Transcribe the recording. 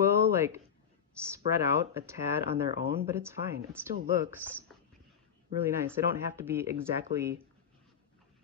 Will like spread out a tad on their own, but it's fine. It still looks really nice. They don't have to be exactly